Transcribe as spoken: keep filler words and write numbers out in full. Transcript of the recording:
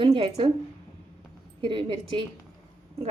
घ्यायचं. हिरवी मिरची.